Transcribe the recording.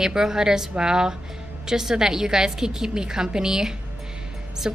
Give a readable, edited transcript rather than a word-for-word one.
Neighborhood as well, just so that you guys can keep me company. So.